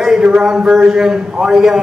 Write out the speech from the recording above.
Ready to run version. All you gotta